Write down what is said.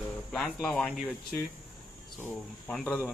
பிளான்ட்லாம் வாங்கி வச்சு ஸோ பண்ணுறது.